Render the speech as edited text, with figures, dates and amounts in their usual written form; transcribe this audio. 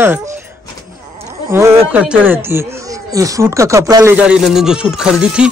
वो करते रहती है। ये सूट का कपड़ा ले जा रही है नंदिनी, जो सूट खरीदी थी।